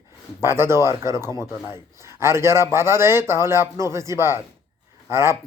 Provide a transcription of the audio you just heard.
বাধা দেওয়ার কারো ক্ষমতা নাই। আর যারা বাধা দেয় তাহলে আপনিও ফেসিবাদ। আর।